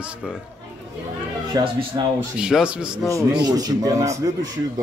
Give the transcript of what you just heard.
Сейчас весна-осень. Сейчас весна-осень. Чемпионат. Следующий, да.